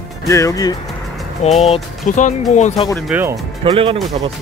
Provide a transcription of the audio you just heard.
예, 여기 도산공원 사거리인데요. 별내 가는 거 잡았습니다.